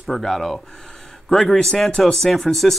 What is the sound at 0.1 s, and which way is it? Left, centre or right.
Speech, centre.